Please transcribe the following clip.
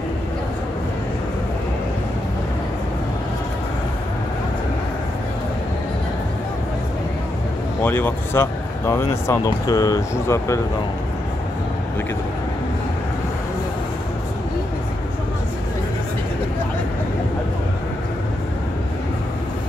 On va aller voir tout ça dans un instant, donc je vous appelle dans... Ne vous inquiétez pas.